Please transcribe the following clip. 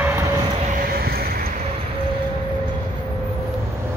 (no speech)